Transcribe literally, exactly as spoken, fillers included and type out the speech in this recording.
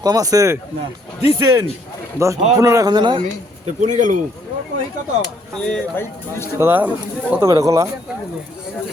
কম আছে? দিছেন। দশ পনেরো এখন না। তো কোনে গেল? দাদা, কত করে কলা?